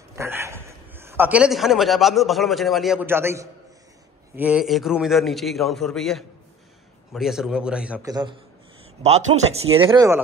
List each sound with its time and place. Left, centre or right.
0.1 s a man's voice: centre
9.5 s speech: centre